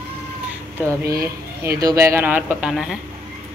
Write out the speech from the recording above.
तो अभी ये 2 बैगन और पकाना है।